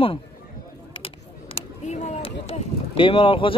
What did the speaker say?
Buni? Bemalol xo'ja. Bemalol xo'ja.